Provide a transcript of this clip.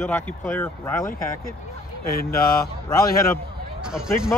Field hockey player Riley Hackett. And Riley had a big moment.